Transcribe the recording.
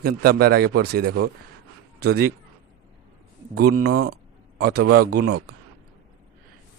কিন্তু আমরা এর আগে পড়ছি, দেখো যদি গুণ্য অথবা গুণক।